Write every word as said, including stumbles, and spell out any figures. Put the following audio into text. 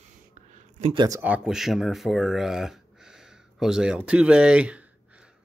I think that's Aqua Shimmer for uh, Jose Altuve.